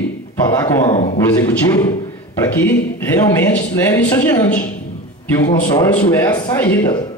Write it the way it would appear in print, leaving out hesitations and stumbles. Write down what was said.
Falar com o executivo para que realmente leve isso adiante, que o consórcio é a saída.